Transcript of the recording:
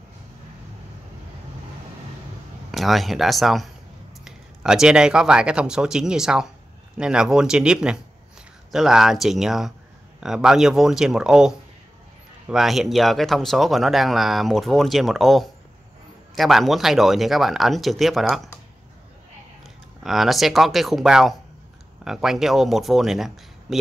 Rồi, đã xong. Ở trên đây có vài cái thông số chính như sau. Nên là volt trên dip này, tức là chỉnh bao nhiêu volt trên một ô. Và hiện giờ cái thông số của nó đang là 1V trên một ô. Các bạn muốn thay đổi thì các bạn ấn trực tiếp vào đó. Nó sẽ có cái khung bao quanh cái ô 1V này nè.